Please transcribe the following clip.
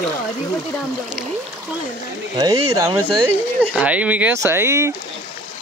है राम्रो छ है। है मिकेश है।